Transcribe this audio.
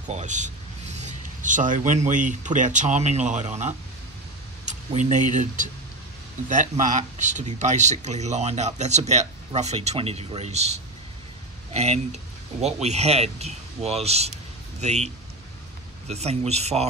Clockwise. So when we put our timing light on it, we needed that marks to be basically lined up. That's about roughly 20 degrees. And what we had was the thing was